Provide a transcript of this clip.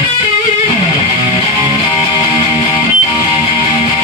(no speech)